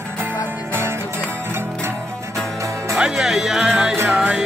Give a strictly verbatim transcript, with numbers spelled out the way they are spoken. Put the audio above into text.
Padnie zaraz duży. Ajajajaj.